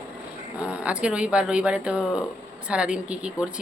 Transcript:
আজকে রবিবার, রবিবারে তো সারাদিন কী কী করছি।